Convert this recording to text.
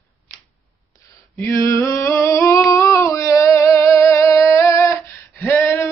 You, yeah. And